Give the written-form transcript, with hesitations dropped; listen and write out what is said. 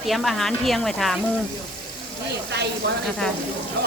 ตรียมอาหารเที่ยงไว้ถ่าหมู่ นะคะ